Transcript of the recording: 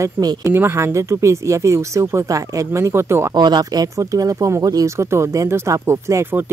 में minimum 100 rupees या फिर उससे ऊपर का एड मनी करते हो और आप @40 वाला promo code use करते हो, then दोस्तों आपको फ्लैट 40।